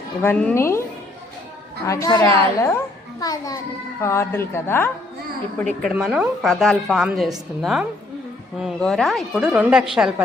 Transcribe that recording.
ఇవన్నీ అక్షరాలు కార్డులు కదా. ఇప్పుడు ఇక్కడ మనం పదాలు ఫామ్ చేసుకుందాం. గోరా, ఇప్పుడు రెండు అక్షరాల.